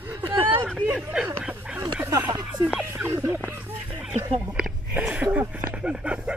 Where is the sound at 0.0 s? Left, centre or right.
Right.